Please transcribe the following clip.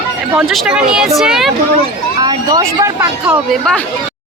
50 টাকা নিয়েছে আর 10 বার পাক খাওয়াবে। বাহ।